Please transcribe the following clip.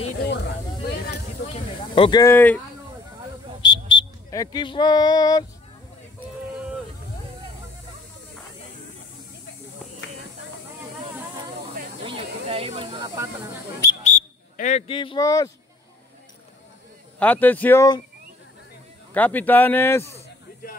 Ok. Equipos. Equipos. Atención. Capitanes.